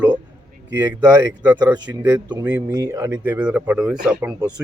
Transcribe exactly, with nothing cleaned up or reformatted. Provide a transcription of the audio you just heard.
की एकदा एकनाथराव शिंदे, तुम्ही, मी आणि देवेंद्र फडणवीस आपण बसू.